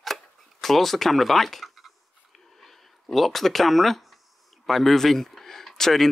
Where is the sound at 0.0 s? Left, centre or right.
Centre.